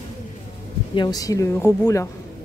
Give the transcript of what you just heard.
Il y a aussi le robot là.